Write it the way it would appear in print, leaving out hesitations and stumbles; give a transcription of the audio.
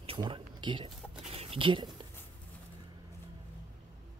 You want it? Get it. Get it.